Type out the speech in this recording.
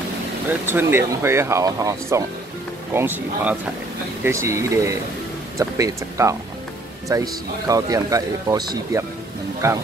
春联花好吼送，恭喜发财。这是彼个18、19，早时9点到下晡4点，两工。